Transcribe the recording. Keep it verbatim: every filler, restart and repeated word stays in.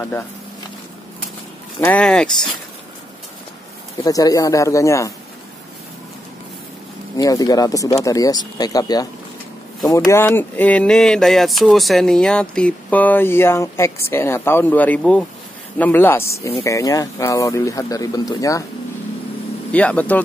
Ada. Next. Kita cari yang ada harganya. Ini L tiga ratus sudah tadi ya, pick up ya. Kemudian ini Daihatsu Xenia tipe yang X kayaknya tahun dua ribu enam belas. Ini kayaknya kalau dilihat dari bentuknya. Ya betul.